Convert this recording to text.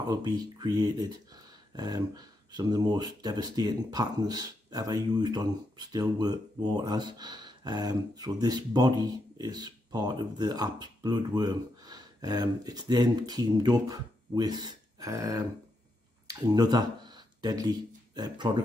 Will be created. Some of the most devastating patterns ever used on still waters. So this body is part of the Apps Bloodworm. It's then teamed up with another deadly product.